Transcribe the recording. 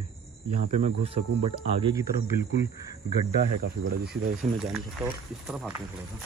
यहाँ पे मैं घुस सकूँ, बट आगे की तरफ बिल्कुल गड्ढा है काफ़ी बड़ा, जिसकी वजह से मैं जा नहीं सकता। और इस तरफ आते हैं थोड़ा सा।